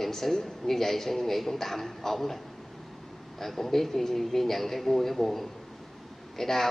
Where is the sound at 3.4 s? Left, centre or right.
Centre.